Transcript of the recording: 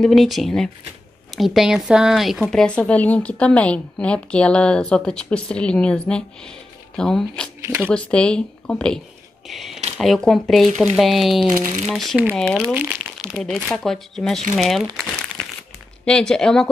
Bonitinha, né? E tem essa... E comprei essa velinha aqui também, né? Porque ela solta tipo estrelinhas, né? Então, eu gostei, comprei. Aí eu comprei também marshmallow. Comprei 2 pacotes de marshmallow. Gente, é uma